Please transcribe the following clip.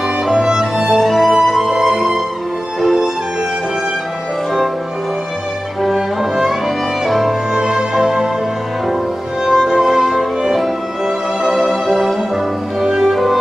(no speech)